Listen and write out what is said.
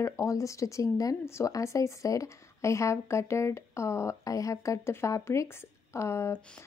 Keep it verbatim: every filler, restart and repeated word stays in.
All the stitching done. So as I said, I have cutted uh, I have cut the fabrics uh,